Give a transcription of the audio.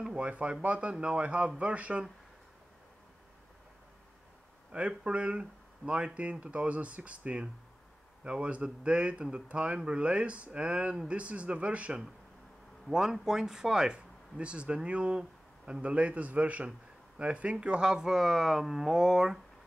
Wi-Fi button. Now I have version April 19, 2016. That was the date and the time release, and this is the version 1.5. This is the new and the latest version. I think you have more.